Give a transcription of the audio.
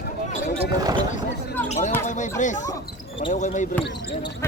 Pareho kay may brace. Pareho kay may brace. Ayan, oh.